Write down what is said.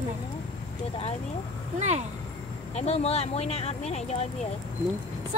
យកទៅឲ្យវា ណែ ហើយមើលមើលអាមួយណាអត់មានហើយយកឲ្យវា។ នោះ។